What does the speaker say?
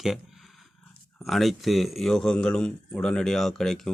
அனைத்து யோகங்களும் உடனடியாக கிடைக்கும்.